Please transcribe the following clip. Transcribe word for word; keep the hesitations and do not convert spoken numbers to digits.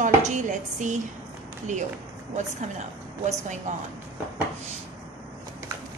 Astrology, let's see Leo, what's coming up, what's going on.